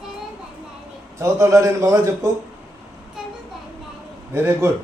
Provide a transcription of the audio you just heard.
చదువుతాను డాడీ అని మళ్ళా చెప్పు. Very good.